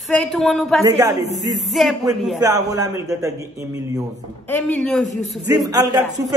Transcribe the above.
Feyton an nou pase mizè pou li a. Men gade, ti prank m fè avè w la men l gentan gen 1 milyon view. 1 milyon view sou Facebook la. Di m al gad sou.